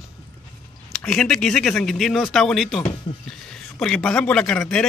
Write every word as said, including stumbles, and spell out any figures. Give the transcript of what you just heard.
Hay gente que dice que San Quintín no está bonito, porque pasan por la carretera.